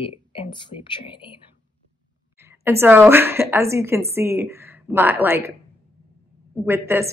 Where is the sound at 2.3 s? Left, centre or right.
Centre.